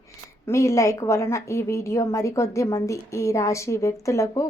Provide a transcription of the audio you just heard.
మీ like వలన ఈ video మరికొద్ది మంది ఈ రాశి వ్యక్తులకు.